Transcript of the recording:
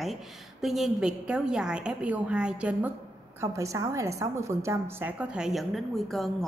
Tuy nhiên, việc kéo dài FiO2 trên mức 0,6 hay là 60% sẽ có thể dẫn đến nguy cơ ngộ.